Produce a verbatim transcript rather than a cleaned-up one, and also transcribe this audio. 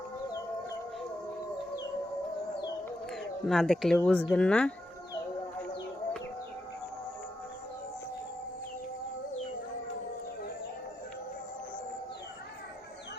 না দেখলে বুঝবেন না।